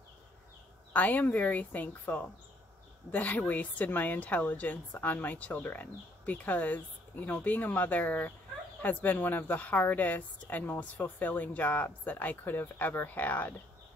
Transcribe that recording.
I am very thankful that I wasted my intelligence on my children because, you know, being a mother has been one of the hardest and most fulfilling jobs that I could have ever had.